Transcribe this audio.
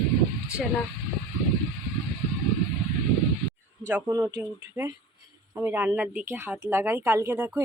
উঠছে না, যখন উঠে উঠবে আমি রান্নার দিকে হাত লাগাই। কালকে দেখো।